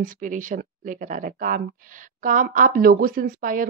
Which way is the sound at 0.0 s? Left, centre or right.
Right.